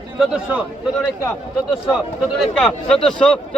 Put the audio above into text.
1400, 14 টাকা, 1400, 14 টাকা, 1400।